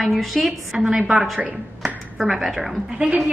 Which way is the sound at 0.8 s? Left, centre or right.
Centre.